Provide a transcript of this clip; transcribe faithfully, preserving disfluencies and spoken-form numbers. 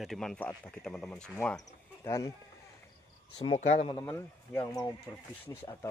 Jadi manfaat bagi teman-teman semua. Dan semoga teman-teman yang mau berbisnis atau